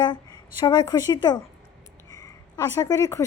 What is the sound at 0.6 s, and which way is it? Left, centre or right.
Speech, left.